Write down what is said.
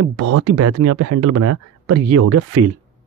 बहुत ही बेहतरीन यहाँ पे हैंडल बनाया, पर ये हो गया फेल।